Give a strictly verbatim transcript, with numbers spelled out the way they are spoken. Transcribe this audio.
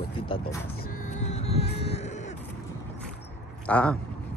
Tita Thomas. Ah.